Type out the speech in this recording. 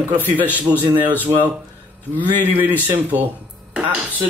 Got a few vegetables in there as well. Really, really simple. Absolutely.